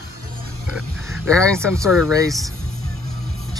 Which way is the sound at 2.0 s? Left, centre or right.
Centre.